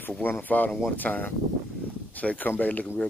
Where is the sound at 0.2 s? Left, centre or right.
Left.